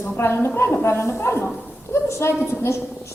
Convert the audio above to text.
Правильно, неправильно, правильно, неправильно, то ви починаєте цю книжку.